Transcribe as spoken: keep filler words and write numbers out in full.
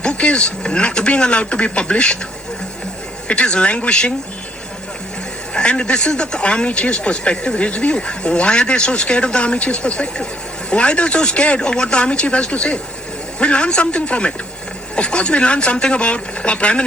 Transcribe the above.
Book is not being allowed to be published. It is languishing. And this is the army chief's perspective, his view. Why are they so scared of the army chief's perspective? Why are they so scared of what the army chief has to say? We learn something from it. Of course, we learn something about our prime minister.